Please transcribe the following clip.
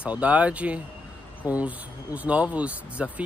Saudade, com os novos desafios.